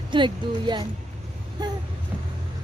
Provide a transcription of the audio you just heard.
Nagduyan.